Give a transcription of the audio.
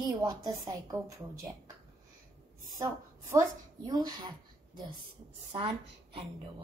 Water Cycle project. So first you have the sun and the